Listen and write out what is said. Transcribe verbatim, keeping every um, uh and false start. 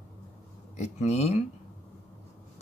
اتنين.